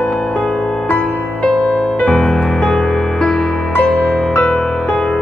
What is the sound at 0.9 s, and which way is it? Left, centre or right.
Music, centre.